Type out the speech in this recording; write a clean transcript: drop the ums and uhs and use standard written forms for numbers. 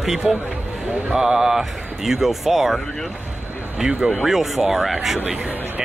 People, you go far. You go real far, actually.